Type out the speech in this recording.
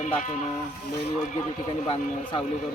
दाखवणं, बैल योग्य त्या ठिकाणी बांधणं, सावली करून.